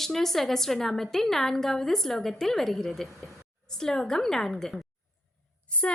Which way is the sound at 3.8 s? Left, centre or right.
Centre.